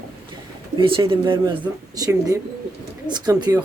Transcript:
Bilseydim vermezdim. Şimdi sıkıntı yok.